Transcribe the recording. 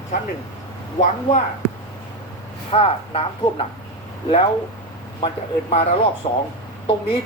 ชั้นหนึ่งหวังว่า ถ้าน้ำท่วมหนักแล้ว มันจะเอิดมาระลอกสองตรงนี้